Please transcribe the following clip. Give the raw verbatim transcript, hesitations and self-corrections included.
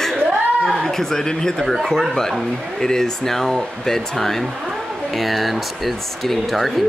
Because I didn't hit the record button, it is now bedtime and it's getting dark in